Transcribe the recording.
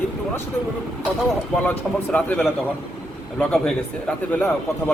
তো ওনার সাথে কথা বলা সম্ভব রাতের বেলা, তখন লক আপ হয়ে গেছে, রাতের বেলা কথা বলা।